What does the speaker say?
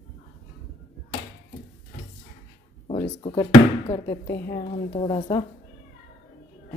और इसको कर देते हैं हम थोड़ा सा।